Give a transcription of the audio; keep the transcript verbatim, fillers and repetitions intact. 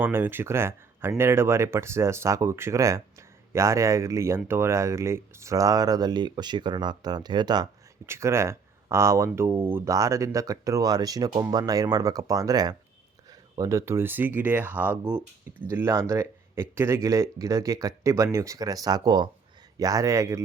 ವೀಕ್ಷಕರೇ, ಹನ್ನೆರಡು ಬಾರಿ ಪಠಿಸಿದ ಸಾಕು ವೀಕ್ಷಕರೇ. ಯಾರೇ ಆಗಿರಲಿ, ಎಂಥವರೇ ಆಗಿರಲಿ, ಸ್ಥಳಾರದಲ್ಲಿ ವಶೀಕರಣ ಆಗ್ತಾರೆ ಅಂತ ಹೇಳ್ತಾ ವೀಕ್ಷಕರೇ, ಆ ಒಂದು ದಾರದಿಂದ ಕಟ್ಟಿರುವ ಅರಿಶಿನ ಕೊಂಬನ್ನು ಏನು ಮಾಡಬೇಕಪ್ಪ ಅಂದರೆ, ಒಂದು ತುಳಸಿ ಗಿಡ ಹಾಗೂ ಇಲ್ಲ ಅಂದರೆ ಎಕ್ಕೆದ ಗಿಡ ಗಿಡಕ್ಕೆ ಕಟ್ಟಿ ಬನ್ನಿ ವೀಕ್ಷಕರೇ, ಸಾಕು. ಯಾರೇ ಆಗಿರಲಿ.